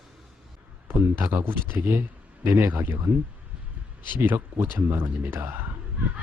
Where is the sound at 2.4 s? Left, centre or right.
Right.